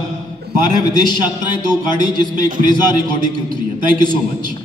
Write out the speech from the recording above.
12 विदेश यात्राएं, 2 गाड़ी जिसमें एक ब्रेजा और एक ऑडी Q3 है। Thank you so much.